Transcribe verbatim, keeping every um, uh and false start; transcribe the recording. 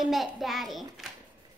Met Daddy.